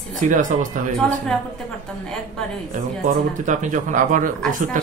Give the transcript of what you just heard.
Serious অবস্থা হয়ে গেছে, চলাফেরা করতে পারতাম না একবারে। এবং পরবর্তীতে আপনি যখন আবার ওষুধটা